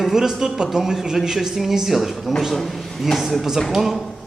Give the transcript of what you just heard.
Вырастут, потом их уже ничего с ними не сделаешь, потому что есть по закону.